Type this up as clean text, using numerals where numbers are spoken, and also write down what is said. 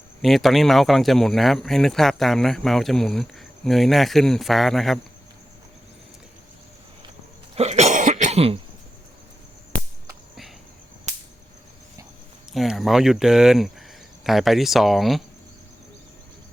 นี่ตอนนี้เมาส์กำลังจะหมุนนะครับ ให้นึกภาพตามนะ เมาส์จะหมุนเงยหน้าขึ้นฟ้านะครับ เมาส์หยุดเดิน ถ่ายไปที่สอง